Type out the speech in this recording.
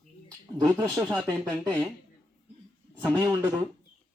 దురదృష్టవశాత్తు ఏంటంటే సమయం ఉండదు.